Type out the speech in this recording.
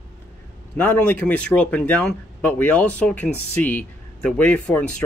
Not only can we scroll up and down, but we also can see the waveform.